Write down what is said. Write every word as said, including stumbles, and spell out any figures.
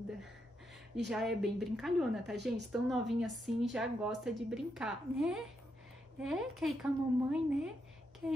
E já é bem brincalhona, tá, gente? Tão novinha assim, já gosta de brincar, né? É, quer ir com a mamãe, né? Quer